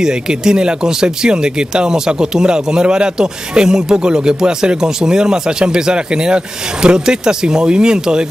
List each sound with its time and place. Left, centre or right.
0.0 s speech: centre